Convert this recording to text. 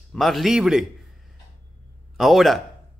Más libre. Ahora,